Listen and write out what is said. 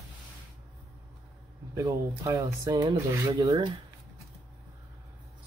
Big old pile of sand, the regular.